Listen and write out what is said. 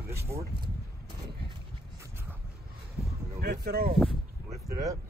This board. Lift it off. Lift it up.